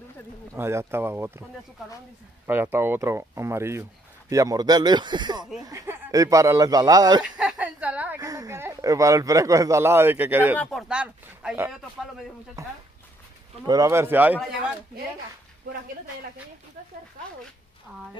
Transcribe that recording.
Allá estaba otro. Allá estaba otro amarillo. Y a morderlo, hijo. Y para la ensalada. Ensalada, ¿qué no querés? Para el fresco de ensalada y que quería. Vamos a cortar. Ahí hay otro palo, me dijo muchacha. Pero a ver si hay. Para llevar. Por aquí lo trae la calle, está cercado.